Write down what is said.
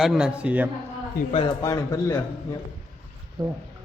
કાઢી નાખશી એમ. એ પાછા પાણી ભરી લે એમ. તો.